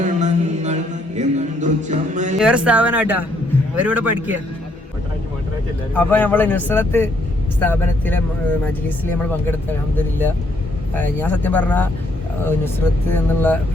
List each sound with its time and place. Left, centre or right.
0.0 s music: centre
2.4 s speech: centre
5.9 s speech: centre
10.9 s speech: centre